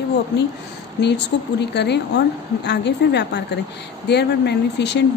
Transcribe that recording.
वो अपनी नीड्स को पूरी करें और आगे फिर व्यापार करें। There were magnificent.